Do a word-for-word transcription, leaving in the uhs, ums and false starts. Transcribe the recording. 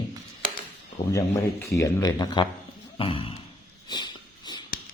ผมยังไม่ได้เขียนเลยนะครับ